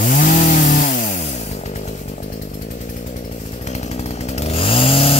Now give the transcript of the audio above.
(no speech)